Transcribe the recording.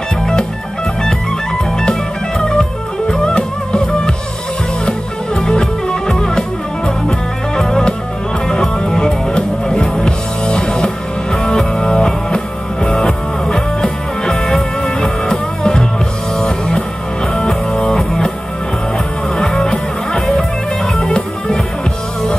(no speech)